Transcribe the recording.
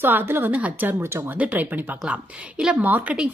So அதில் வந்து HR முடிச்சவங்க வந்து ட்ரை பண்ணி பார்க்கலாம். இல்லை மார்க்கெட்டிங்.